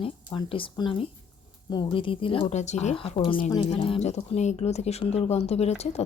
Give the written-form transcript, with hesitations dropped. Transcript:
1 teaspoon আমি মৌরি দিয়ে দিলাম, গোটা জিরে ফোড়নে দিয়ে দিলাম। যতক্ষণ এইগুলো থেকে সুন্দর গন্ধ বেরোচ্ছে।